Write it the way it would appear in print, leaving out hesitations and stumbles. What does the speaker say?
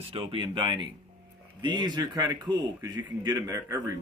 Dystopian Dining. These are kind of cool because you can get them everywhere.